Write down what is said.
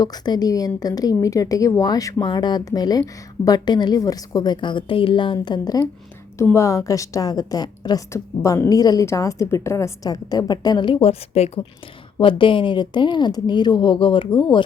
ಉಪಯೋಗಿಸ್ತಾ ಇದ್ದೀವಿ ಅಂತಂದರೆ ಇಮಿಡಿಯೇಟಾಗಿ ವಾಶ್ ಮಾಡಾದಮೇಲೆ ಬಟ್ಟೆಯಲ್ಲಿ ಒರೆಸ್ಕೋಬೇಕಾಗುತ್ತೆ. ಇಲ್ಲ ಅಂತಂದರೆ ತುಂಬ ಕಷ್ಟ ಆಗುತ್ತೆ. ರಸ್ಟ್ ನೀರಲ್ಲಿ ಜಾಸ್ತಿ ಬಿಟ್ಟರೆ ರಸ್ಟ್ ಆಗುತ್ತೆ. ಬಟ್ಟೆಯಲ್ಲಿ ಒರೆಸ್ಬೇಕು. ಒದ್ದೆ ಏನಿರುತ್ತೆ ಅದು ನೀರು ಹೋಗೋವರೆಗೂ.